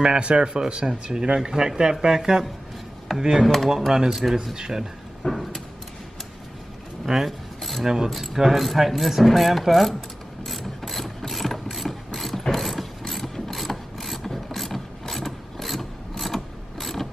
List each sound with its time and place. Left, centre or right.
0.0 s speech: right
3.4 s speech: centre
3.7 s speech: centre
5.2 s vehicle: centre
7.2 s keys jangling: centre
7.8 s speech: centre
10.4 s ratchet: centre